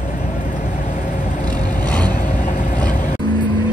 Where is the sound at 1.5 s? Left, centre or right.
Centre.